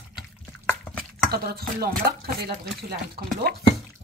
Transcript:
تقدروا تخلوه مرقد الا بغيتو، الا عندكم الوقت.